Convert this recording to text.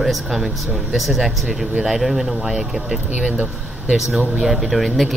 Is coming soon. This is actually revealed. I don't even know why I kept it, even though there's no VIP door in the game.